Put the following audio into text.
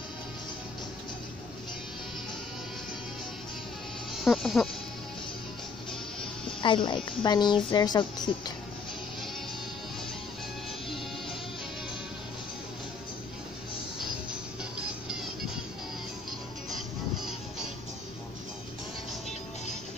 I like bunnies, they're so cute.